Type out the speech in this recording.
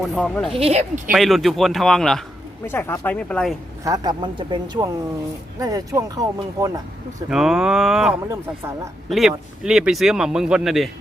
นทองนั่นแหละ ไปหลุดอยู่โพนทองเหรอ ไม่ใช่ขาไปไม่เป็นไร ขากลับมันจะเป็นช่วง น่าจะช่วงเข้าเมืองพลอ่ะรู้สึก อ๋อ ก็มันเริ่มสั่นๆละ รีบรีบไปซื้อหม่ำเมืองพลนะดิ